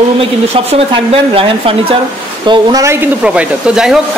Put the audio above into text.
শোরুমে কিন্তু সবসময় থাকবেন রায়হান ফার্নিচার, তো ওনারাই কিন্তু প্রোপাইটার। তো যাই হোক,